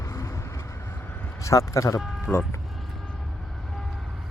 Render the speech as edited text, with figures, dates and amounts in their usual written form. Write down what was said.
7 কাঠার plot.